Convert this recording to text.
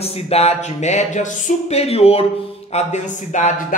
Densidade média superior à densidade da